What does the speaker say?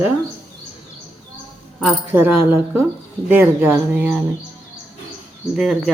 అక్షరాలకు దీర్ఘాలు వేయాలి. దీర్ఘ.